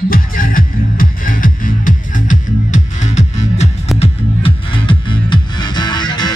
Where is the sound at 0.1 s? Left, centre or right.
Left.